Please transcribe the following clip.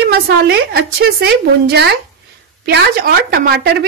मसाले अच्छे से भुन जाए, प्याज और टमाटर भी।